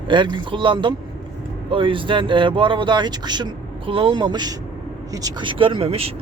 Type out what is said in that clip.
Her gün kullandım. O yüzden bu araba daha hiç kışın kullanılmamış. Hiç kış görmemiş.